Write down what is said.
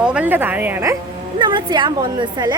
ഓവലിന്റെ താഴെയാണ്. ഇന്ന് നമ്മൾ ചെയ്യാൻ പോകുന്നത് വെച്ചാൽ